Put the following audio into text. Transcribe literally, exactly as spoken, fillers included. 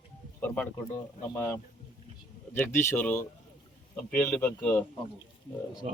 ಬರ್ಮಾಡಿಕೊಂಡು ನಮ್ಮ ಜಗದೀಶ್ ಅವರು, ನಮ್ಮ P L D bank.